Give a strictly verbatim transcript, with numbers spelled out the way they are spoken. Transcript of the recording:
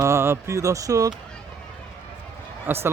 প্রিয় দর্শক, আসসালাম।